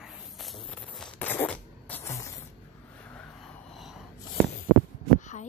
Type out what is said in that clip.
Hi.